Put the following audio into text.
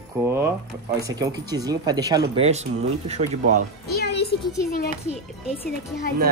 Ficou. Ó, esse aqui é um kitzinho pra deixar no berço, muito show de bola. E olha esse kitzinho aqui, esse daqui rosinha.